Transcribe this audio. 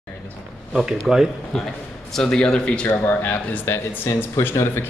Okay, go ahead. All right. So the other feature of our app is that it sends push notifications.